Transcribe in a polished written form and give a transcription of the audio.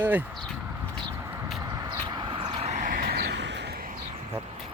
ย ครับ